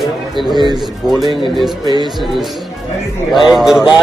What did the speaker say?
In his bowling, in his pace, in his.